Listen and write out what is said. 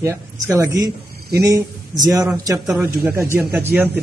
Ya, sekali lagi ini ziarah chapter juga kajian-kajian.